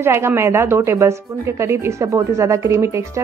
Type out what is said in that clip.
जाएगा मैदा 2 टेबलस्पून के करीब, इससे बहुत ही ज़्यादा क्रीमी टेक्सचर।